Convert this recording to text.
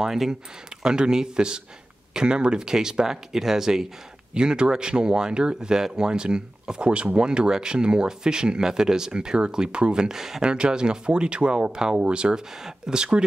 Winding. Underneath this commemorative caseback, it has a unidirectional winder that winds in, of course, one direction, the more efficient method as empirically proven, energizing a 42-hour power reserve. The screwed